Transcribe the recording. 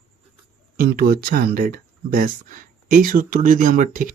Into হচ্ছে 100। ব্যাস, এই সূত্র যদি আমরা ঠিক।